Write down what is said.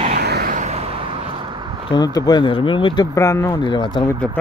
Entonces no te pueden dormir muy temprano ni levantar muy temprano.